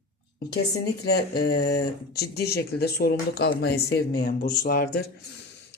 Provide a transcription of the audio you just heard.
Kesinlikle ciddi şekilde sorumluluk almayı sevmeyen burçlardır.